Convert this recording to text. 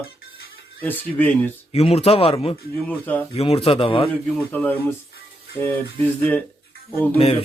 Eski peynir, Yumurta var mı? yumurta, Yumurta da var. Günlük yumurtalarımız bizde olduğunca.